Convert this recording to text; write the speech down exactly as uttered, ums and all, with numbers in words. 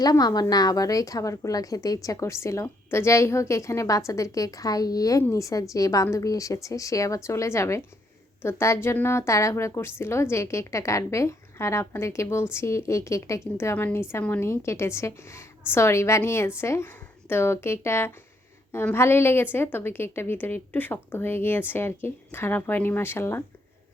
আমার না আবারও এই খাবারগুলো খেতে ইচ্ছা করছিল। তো যাই হোক, এখানে বাচ্চাদেরকে খাইয়ে নিসার যে বান্ধবী এসেছে সে আবার চলে যাবে, তো তার জন্য তাড়াহুড়া করছিল যে কেকটা কাটবে। আর আপনাদেরকে বলছি, এই কেকটা কিন্তু আমার নিসামণি কেটেছে, সরি বানিয়েছে। তো কেকটা ভালোই লেগেছে, তবে কেকটা ভিতরে একটু শক্ত হয়ে গিয়েছে আর কি, খারাপ হয়নি মাশাল্লাহ।